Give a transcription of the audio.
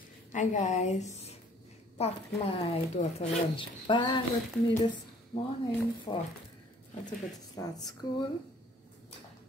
Hi guys, packed my daughter lunch bag with me this morning for her to go to start school.